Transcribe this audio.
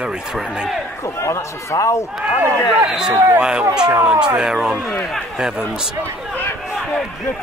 Very threatening. Come on, that's a foul. And again. That's a wild challenge there on Evans.